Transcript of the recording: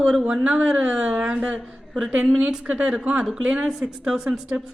ஒரு 1 hour and ஒரு 10 minutes கிட்ட இருக்கும். அதுக்குள்ளேயே நான் 6000 ஸ்டெப்ஸ்.